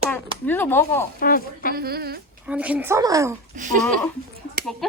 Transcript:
니도 먹어. 아니, 괜찮아요. 먹고.